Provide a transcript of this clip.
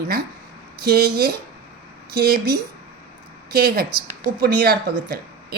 அப்படின்னா Ka, Kb, KH உப்பு நீரார் பகுத்தல்.